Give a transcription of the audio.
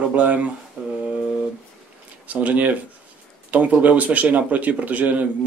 Problém. Samozřejmě v tomu průběhu jsme šli naproti, protože